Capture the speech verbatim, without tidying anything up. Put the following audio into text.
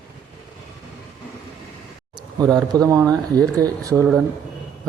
ஒரு அற்புதமான இயற்கை சூழலுடன்.